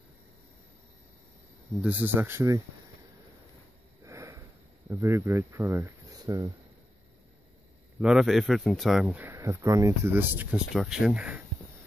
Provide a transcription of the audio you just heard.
This is actually a very great product. So a lot of effort and time have gone into this construction.